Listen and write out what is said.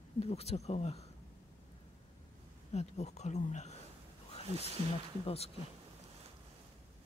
Dwóch cokołach, na dwóch kolumnach Eucharystii Matki Boskiej.